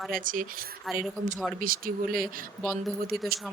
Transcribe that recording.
আছে। আর এরকম ঝড় বৃষ্টি হলে বন্ধ হতে তো।